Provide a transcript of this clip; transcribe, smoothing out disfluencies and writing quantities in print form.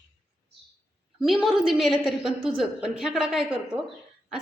मी मरून दे मेलं तरी पण तू जग. पण खेकडा काय करतो?